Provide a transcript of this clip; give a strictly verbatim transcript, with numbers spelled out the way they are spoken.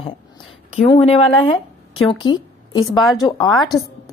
है। क्यों होने वाला है? क्योंकि इस बार जो आठ।